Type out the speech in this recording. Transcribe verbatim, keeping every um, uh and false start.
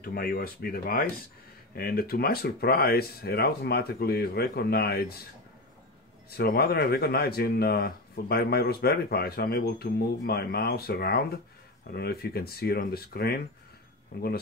To my U S B device, and to my surprise, it automatically recognizes, so automatically recognized in uh, by my Raspberry Pi, so I'm able to move my mouse around. I don't know if you can see it on the screen. I'm gonna